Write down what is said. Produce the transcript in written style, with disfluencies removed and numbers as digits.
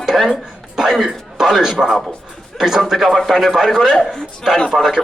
ঠ্যাং ভাঙে বালিশ বানাবো, পিছন থেকে আবার টানে বাইর করে ডান পাড়াকে।